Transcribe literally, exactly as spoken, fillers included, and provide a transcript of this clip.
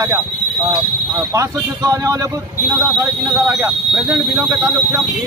आ गया, पाँच सौ छः सौ आने वाले को तीन हज़ार साढ़े तीन हज़ार आ गया। प्रेजेंट बिलों के ताल्लुक से हम।